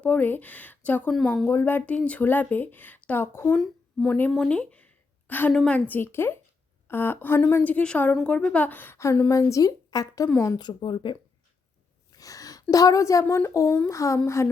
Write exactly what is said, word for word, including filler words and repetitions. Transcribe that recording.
পরে যখন মঙ্গলবার দিন ঝোলাবে, তখন মনে মনে হনুমানজিকে হনুমানজিকে স্মরণ করবে বা হনুমানজির একটা মন্ত্র বলবে। ধরো যেমন ওম হাম।